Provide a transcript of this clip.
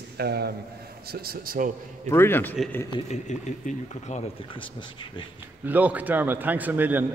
So brilliant. You could call it the Christmas tree. Look, Dermot, thanks a million.